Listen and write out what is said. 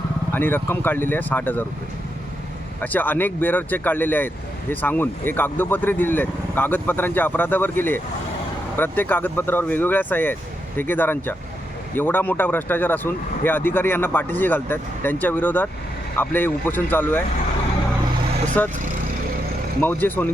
आणि रक्कम काढलेली आहे 60,000 रुपये. असे अनेक बेरर चेक काढलेले आहेत. हे सांगून हे कागदोपत्री दिलेले आहेत, कागदपत्रांच्या अपराधावर केले आहे. प्रत्येक कागदपत्रावर वेगवेगळ्या सह्या आहेत ठेकेदारांच्या. एवढा मोठा भ्रष्टाचार असून हे अधिकारी यांना पाठीशी घालतात. त्यांच्या विरोधात आपले हे उपोषण चालू आहे. तसंच मौजे सोनी.